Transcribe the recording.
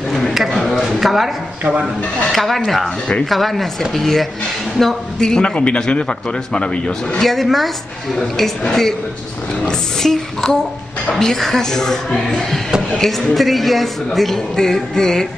Cabana. Cabana. Ah, ok. Cabana se apellida. No, divina. Una combinación de factores maravillosa. Y además, cinco viejas estrellas de